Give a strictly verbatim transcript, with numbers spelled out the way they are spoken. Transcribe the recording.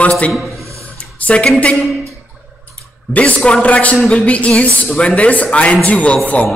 First thing. Second thing, this contraction will be is when there is ing verb form.